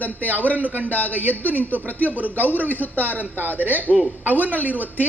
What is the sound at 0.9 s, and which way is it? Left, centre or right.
Speech, left.